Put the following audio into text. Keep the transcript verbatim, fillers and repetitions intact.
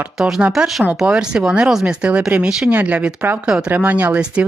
Тож на першому поверсі вони розмістили приміщення для відправки отримання листів.